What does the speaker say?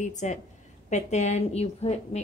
It, but then you make